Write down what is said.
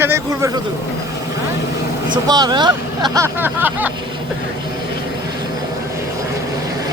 এখানেই ঘুরবে শুধু। সুপার। হ্যাঁ।